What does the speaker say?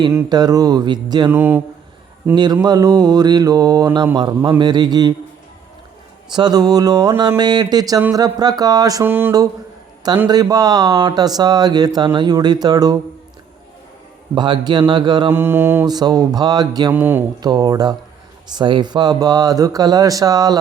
Inter విద్యను నిర్మలూరిలోన మర్మమెరిగి చదువులోన మేటి చంద్రప్రకాశుండు తండ్రి బాట సాగే తనయుడితడు. భాగ్యనగరము సౌభాగ్యము తోడ సైఫాబాదు కళాశాల.